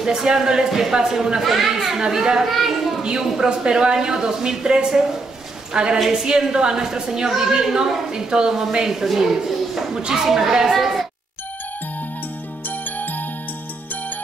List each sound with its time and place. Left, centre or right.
0.0 s a woman's voice: centre
2.5 s children playing: centre
3.3 s a woman's voice: centre
5.9 s speech: centre
6.2 s a woman's voice: centre
12.6 s music: left